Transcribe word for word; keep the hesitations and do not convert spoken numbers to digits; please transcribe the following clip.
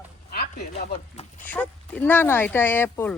Apple আবার কি? সত্যি? না না, এটা অ্যাপল।